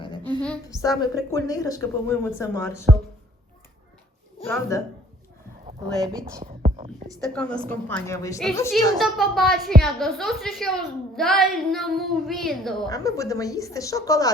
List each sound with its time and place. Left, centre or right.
0.0 s a sound: centre
0.4 s a woman's voice: centre
4.4 s a woman's voice: centre
5.6 s speech: centre
6.4 s whispering: right
7.3 s a woman's voice: centre